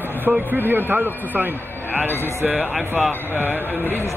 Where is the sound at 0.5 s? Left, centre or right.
Right.